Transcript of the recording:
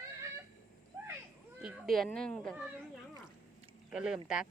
อีกเดือนหนึ่งก็เริ่มตัก